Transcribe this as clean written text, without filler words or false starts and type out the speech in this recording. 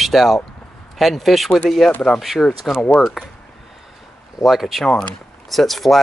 Out. Hadn't fished with it yet, but I'm sure it's going to work like a charm. Sits flat.